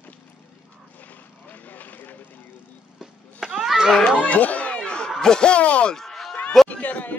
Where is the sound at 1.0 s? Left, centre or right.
Left.